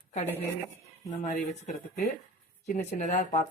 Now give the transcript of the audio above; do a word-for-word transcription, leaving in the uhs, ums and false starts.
கடுகு இந்த மாதிரி வச்சுக்கிறதுக்கு சின்ன சின்னதாக பாத்திரம்.